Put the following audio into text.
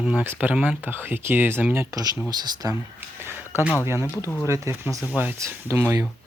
На експериментах, які заміняють поршневу систему. Канал я не буду говорити, як називається. Думаю,